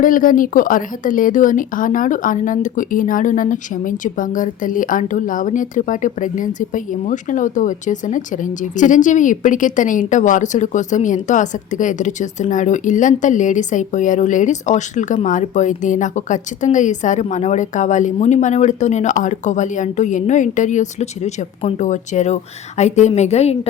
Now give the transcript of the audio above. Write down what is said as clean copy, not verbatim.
కోడలుగా నీకు అర్హత లేదు అని ఆనాడు అనినందుకు ఈనాడు నన్ను క్షమించు బంగారు తల్లి అంటూ లావణ్య త్రిపాఠి ప్రెగ్నెన్సీపై ఎమోషనల్ అవుతూ వచ్చేసిన చిరంజీవి. చిరంజీవి ఇప్పటికే తన ఇంట వారసుడి కోసం ఎంతో ఆసక్తిగా ఎదురు చూస్తున్నాడు. ఇల్లంతా లేడీస్ అయిపోయారు, లేడీస్ హాస్టల్గా మారిపోయింది. నాకు ఖచ్చితంగా ఈసారి మనవడే కావాలి, ముని మనవడితో నేను ఆడుకోవాలి అంటూ ఎన్నో ఇంటర్వ్యూస్లో చిరు చెప్పుకుంటూ వచ్చారు. అయితే మెగా ఇంట